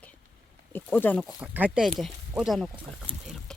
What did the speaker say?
꽂아놓고 갈 때 이제 꽂아놓고 갈 겁니다. 이렇게.